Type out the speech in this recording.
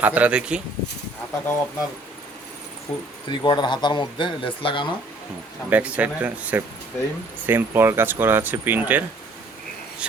হাতটা দেখি। হাতাটাও আপনার থ্রি কোয়ার্টার হাতার মধ্যে লেস লাগানো। ব্যাক সাইডটা same. Same floor কাজ করা আছে প্রিন্টের।